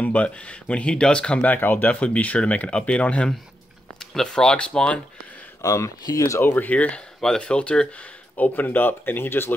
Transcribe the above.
But when he does come back, I'll definitely be sure to make an update on him. The Frogspawn, he is over here by the filter. Open it up, and he just looks.